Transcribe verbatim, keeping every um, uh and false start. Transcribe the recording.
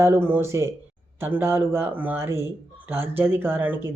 మోసే తండాలుగా మారి రాజ్యాధికారానికి.